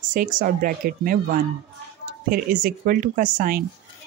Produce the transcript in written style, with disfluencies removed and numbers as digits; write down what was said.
6 और ब्रैकेट में 1, फिर is equal to का साइन।